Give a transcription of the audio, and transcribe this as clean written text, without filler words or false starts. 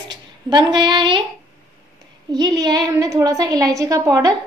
बन गया है। ये लिया है हमने थोड़ा सा इलायची का पाउडर।